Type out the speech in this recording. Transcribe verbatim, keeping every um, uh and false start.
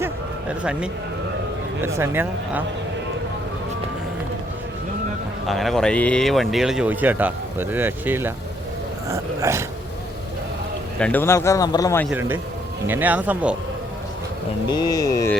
ഒരു സണ്ണി, ഒരു സണ്ണിയാ. ആ, അങ്ങനെ കുറേ വണ്ടികൾ ചോദിച്ചു കേട്ടാ, ഒരു രക്ഷയില്ല. രണ്ട് മൂന്ന് ആൾക്കാർ നമ്പറെല്ലാം വാങ്ങിച്ചിട്ടുണ്ട്. ഇങ്ങനെയാണ് സംഭവം വണ്ടി.